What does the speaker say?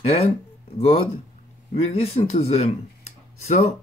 And God will listen to them. So.